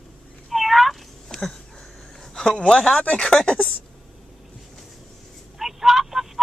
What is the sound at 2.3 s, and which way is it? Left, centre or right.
Speech, left.